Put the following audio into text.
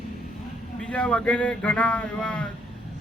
બીજા વગેરે ઘણા એવા.